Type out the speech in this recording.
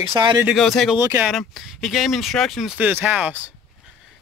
Excited to go take a look at him. He gave me instructions to his house.